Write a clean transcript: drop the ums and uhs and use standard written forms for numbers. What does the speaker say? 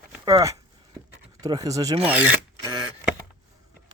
Трохи зажимаю.